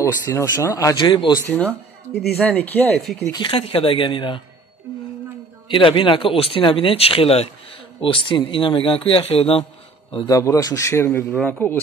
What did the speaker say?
Остиноша аҷоиб остина. И дизайни кия? Фикри ки қати кардаган ира? Ира бина ки остина бинед чӣ хелай. Остин ина мегӯянд ку яхе одам дар борашон шеър мебуранд ку.